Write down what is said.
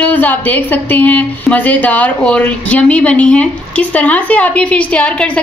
आप देख सकते हैं मज़ेदार और यमी बनी है। किस तरह से आप ये फ़िश तैयार कर सकते।